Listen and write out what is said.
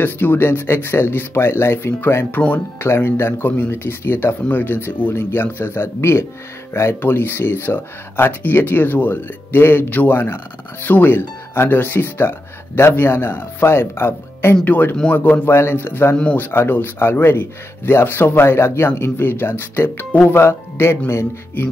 The students excel despite life in crime-prone Clarendon community state of emergency holding gangsters at bay, right? Police say so. At 8 years old, they, Joanna Sewell and her sister Daviana, 5, have endured more gun violence than most adults already. They have survived a gang invasion, stepped over dead men in